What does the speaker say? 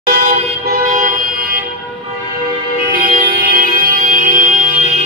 (no speech)